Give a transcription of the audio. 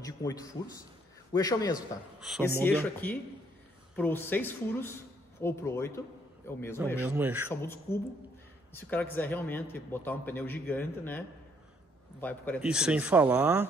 Com 8 furos. O eixo é o mesmo, tá? Esse Só muda. Eixo aqui, pro 6 furos ou pro 8, é o mesmo eixo. É o mesmo eixo. Só muda os cubos. E se o cara quiser realmente botar um pneu gigante, né? Vai pro 46. E sem falar.